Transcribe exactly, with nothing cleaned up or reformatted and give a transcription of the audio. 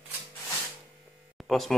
Посмотрим.